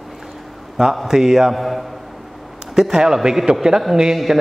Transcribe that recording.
Đó, thì tiếp theo là vì cái trục trái đất nghiêng cho nên.